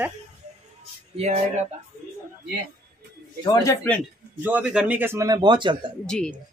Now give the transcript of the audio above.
ये आएगा ये जॉर्जेट प्रिंट, जो अभी गर्मी के समय में बहुत चलता है। जी।